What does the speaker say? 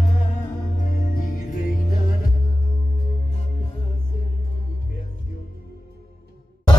Y reinará la paz en tu creación.